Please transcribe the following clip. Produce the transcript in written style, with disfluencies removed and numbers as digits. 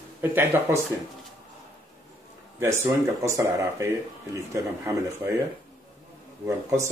انت عندك قصتين، The Swing القصة العراقية اللي كتبها محمد خضير، والقصة.